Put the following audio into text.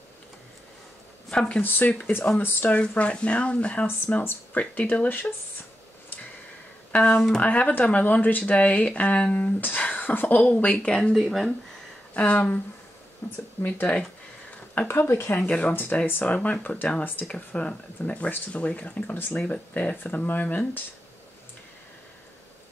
Pumpkin soup is on the stove right now and the house smells pretty delicious. I haven't done my laundry today and all weekend even. It's at midday. I probably can get it on today, so I won't put down a sticker for the rest of the week. I think I'll just leave it there for the moment.